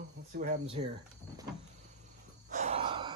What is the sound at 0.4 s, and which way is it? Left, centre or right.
Speech, centre.